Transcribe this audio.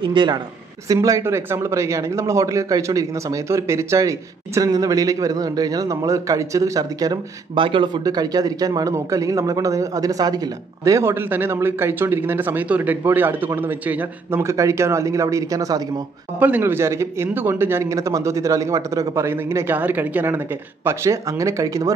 ഇന്ത്യയിലാണ്. സിമ്പിളായിട്ടൊരു എക്സാമ്പിൾ പറയുകയാണെങ്കിൽ, നമ്മൾ ഹോട്ടലിൽ കഴിച്ചുകൊണ്ടിരിക്കുന്ന സമയത്ത് ഒരു പെരിച്ചാഴി കിച്ചണിൽ നിന്ന് വെളിയിലേക്ക് വരുന്നത് കണ്ടു കഴിഞ്ഞാൽ നമ്മൾ കഴിച്ചത് ഛർദ്ദിക്കാനും ബാക്കിയുള്ള ഫുഡ് കഴിക്കാതിരിക്കാനുമാണ് നോക്കുക, അല്ലെങ്കിൽ നമ്മളെ കൊണ്ട് അതിന് സാധിക്കില്ല. അതേ ഹോട്ടലിൽ തന്നെ നമ്മൾ കഴിച്ചുകൊണ്ടിരിക്കുന്നതിന്റെ സമയത്ത് ഒരു ഡെഡ് ബോഡി അടുത്ത് കൊണ്ടുവന്ന് വെച്ച് കഴിഞ്ഞാൽ നമുക്ക് കഴിക്കാനോ അല്ലെങ്കിൽ അവിടെ ഇരിക്കാനോ സാധിക്കുമോ? അപ്പോൾ നിങ്ങൾ വിചാരിക്കും എന്തുകൊണ്ട് ഞാൻ ഇങ്ങനത്തെ മന്ദോത്തിത്തരോ അല്ലെങ്കിൽ വട്ടത്തരോ ഒക്കെ പറയുന്നത്, ഇങ്ങനെയൊക്കെ ആര് കഴിക്കാനാണെന്നൊക്കെ. പക്ഷേ അങ്ങനെ കഴിക്കുന്നവർ